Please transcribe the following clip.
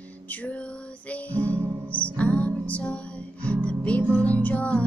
Truth is, I'm a toy that people enjoy.